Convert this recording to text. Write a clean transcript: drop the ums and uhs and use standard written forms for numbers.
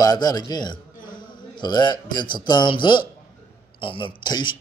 Buy that again. So that gets a thumbs up on the taste.